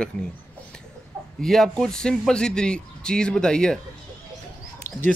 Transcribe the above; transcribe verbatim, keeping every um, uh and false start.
रखनी है। ये आपको सिंपल सी चीज़ बताई है। जिस।